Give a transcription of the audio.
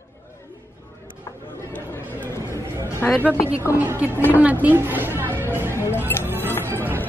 A ver, papi, ¿qué te dieron a ti?